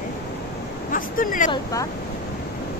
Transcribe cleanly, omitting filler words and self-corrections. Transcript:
ಮಸ್ತ್ ಉಂಡು ಸ್ವಲ್ಪ.